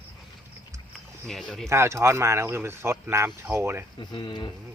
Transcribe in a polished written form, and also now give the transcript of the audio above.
เนี่ยเจ้าที่ ถ้าเอาช้อนมานะคุณผู้ชมไปซดน้ำโชว์เลย อื้อหือ